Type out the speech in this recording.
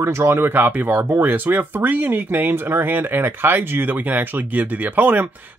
We're going to draw into a copy of Arborea. So we have 3 unique names in our hand and a Kaiju that we can actually give to the opponent.